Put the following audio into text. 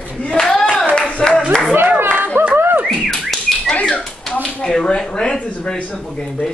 Yeah, Sarah! Sarah! Woo-hoo! What is it? Okay, Rant is a very simple game.